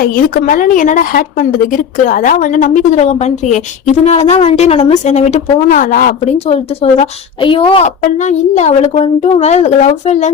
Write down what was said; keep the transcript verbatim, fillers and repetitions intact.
இதுக்கு மேல நீ என்னடா ஹேட் பண்றதுக்கு இருக்கு? அதான் வந்து நம்பிக்கை துரோகம் பண்றியே, இதனாலதான் வந்துட்டு என்னோட மிஸ் என்னை விட்டு போனாளா அப்படின்னு சொல்லிட்டு சொல்றா. ஐயோ, அப்படின்னா இல்ல, அவளுக்கு வந்துட்டு உன் மேல லவ் இல்லைன்னு.